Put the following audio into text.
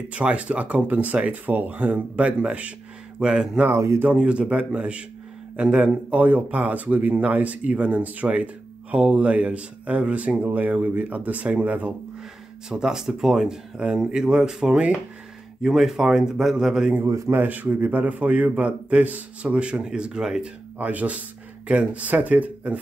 It tries to compensate for bed mesh, where now you don't use the bed mesh, and then all your parts will be nice, even and straight. Whole layers, every single layer will be at the same level. So that's the point, and it works for me. You may find bed leveling with mesh will be better for you, but this solution is great. I just can set it and